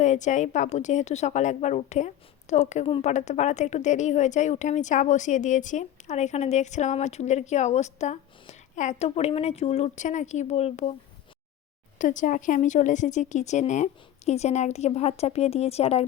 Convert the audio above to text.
হয়ে যায়। বাবু যেহেতু সকালে একবার উঠে, তো ওকে ঘুম পাড়াতে পাড়াতে একটু দেরি হয়ে যায়। উঠে আমি চা বসিয়ে দিয়েছি। আর এখানে দেখছিলাম আমার চুলের কী অবস্থা, এত পরিমাণে চুল উঠছে না কি বলবো। তো চা খেয়ে আমি চলে এসেছি কিচেনে। কিচেনে একদিকে ভাত চাপিয়ে দিয়েছি আর।